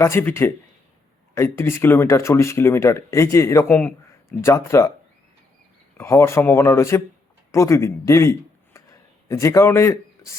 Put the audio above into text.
কাছে পিঠে এই 30 কিলোমিটার, 40 কিলোমিটার, এই যে এরকম যাত্রা হওয়ার সম্ভাবনা রয়েছে প্রতিদিন ডেলি, যে কারণে।